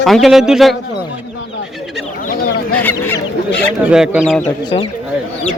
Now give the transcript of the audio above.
Uncle, এই দুটা এখানে দেখছেন।